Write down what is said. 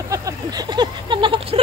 Kena.